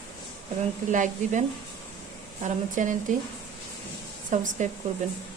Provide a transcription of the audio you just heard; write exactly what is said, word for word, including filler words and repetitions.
এবং একটি লাইক দিবেন আর আমার চ্যানেলটি সাবস্ক্রাইব করবেন।